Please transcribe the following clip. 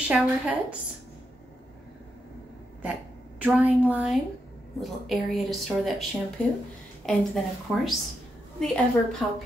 Shower heads, that drying line, little area to store that shampoo, and then of course, the ever popular.